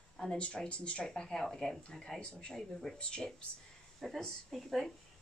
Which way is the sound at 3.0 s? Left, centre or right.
Left.